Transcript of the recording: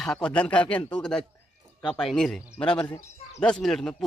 આખો ધન કાપીએ ને તો કદાચ કપાય નહીં રહે, બરાબર છે? 10 મિનિટમાં.